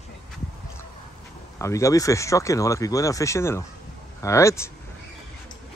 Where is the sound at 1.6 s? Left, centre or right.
Centre.